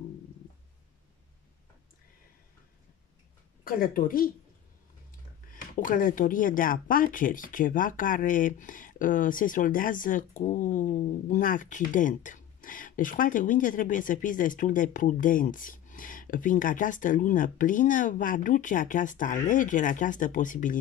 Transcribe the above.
Călătorii, o călătorie de afaceri, ceva care se soldează cu un accident. Deci, cu alte cuvinte, trebuie să fiți destul de prudenți, fiindcă această lună plină va aduce această alegere, această posibilitate.